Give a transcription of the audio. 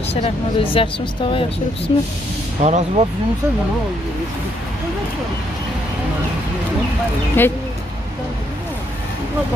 Yaxshi, rahmat. O'zingiz yaxshimisiz, tog'a, yaxshi yuribsizmi? Parasi bor, tuzumsa.